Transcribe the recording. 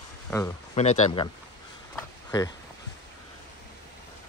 เออ ไม่แน่ใจเหมือนกัน โอเค